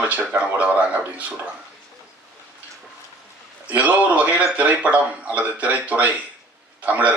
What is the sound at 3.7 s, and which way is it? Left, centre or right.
A man's voice, centre.